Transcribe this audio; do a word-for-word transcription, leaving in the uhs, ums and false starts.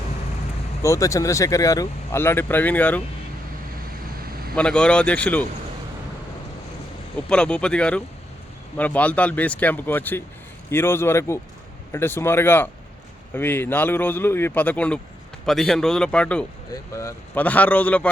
గౌత చంద్రశేఖర్ గారు, అల్లాడి ప్రవీణ్ గారు, మన గౌరవాధ్యక్షులు ఉప్పల భూపతి గారు మన బాల్తాల్ బేస్ క్యాంపుకు వచ్చి ఈ రోజు వరకు, అంటే సుమారుగా అవి నాలుగు రోజులు, ఇవి పదకొండు, పదిహేను రోజుల పాటు, పదహారు రోజుల పాటు.